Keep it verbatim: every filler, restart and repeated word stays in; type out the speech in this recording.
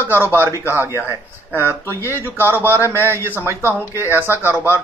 कारोबार भी कहा गया है। तो ये जो कारोबार है, मैं ये समझता हूँ कि ऐसा कारोबार।